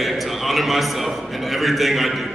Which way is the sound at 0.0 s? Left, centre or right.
Centre.